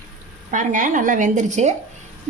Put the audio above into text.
பாருங்கள், நல்லா வெந்துருச்சு.